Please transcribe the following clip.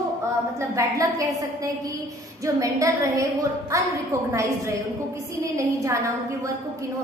मतलब bad luck कह सकते हैं कि जो मेंडल रहे वो अनरिकॉग्नाइज्ड रहे, उनको किसी ने नहीं जाना, उनके वर्क को।